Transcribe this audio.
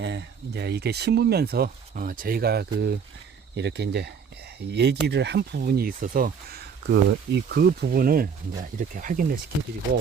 이제 이게 심으면서 저희가 이렇게 이제 얘기를 한 부분이 있어서 그 부분을 이제 이렇게 확인을 시켜드리고.